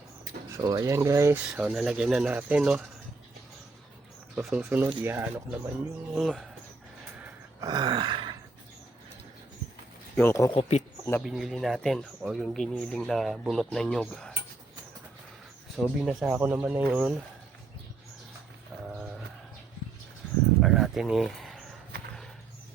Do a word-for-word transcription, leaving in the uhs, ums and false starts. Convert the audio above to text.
So ayan guys, so nalagyan na natin, no. So susunod, iaano ko naman yung ah, yung coco peat na binili natin o yung giniling na bunot na nyog. So binasa ko naman na yun. Ah, uh, natin eh.